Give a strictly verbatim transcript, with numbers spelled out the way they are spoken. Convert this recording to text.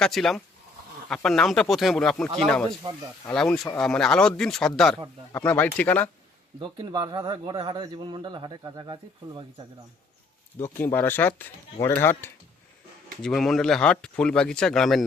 দেখাচ্ছিলাম। আপনার নামটা প্রথমে বলুন, আপনার কি নাম আছে? সর্দার। আলাউন স- মানে আলাউদ্দিন সর্দার। সর্দার। আপনার বাড়ির ঠিকানা? দক্ষিণ বারাসাত হয় গোড়ের হাটের জীবনমন্ডল হাটের কাছাকাছি ফুলবাগিচা গ্রাম। দক্ষিণ বারাসাত, গড়ের হাট, জীবনমণ্ডলের হাট, ফুলবাগিচা গ্রামের।